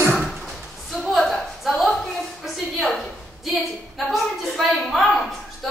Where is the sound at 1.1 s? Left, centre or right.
Centre.